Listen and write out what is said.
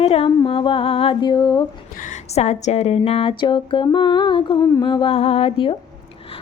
રમવા દ્યો, સાચરના ચોકમાં ઘૂમવા દ્યો.